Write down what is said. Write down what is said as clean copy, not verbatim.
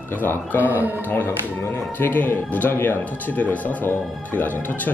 그래서 아까 덩어리 잡을 때 보면은 되게 무작위한 터치들을 써서 되게 나중에 터치가.